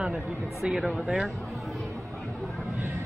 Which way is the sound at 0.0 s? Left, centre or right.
Centre.